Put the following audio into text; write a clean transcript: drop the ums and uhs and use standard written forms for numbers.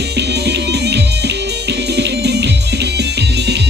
(no speech)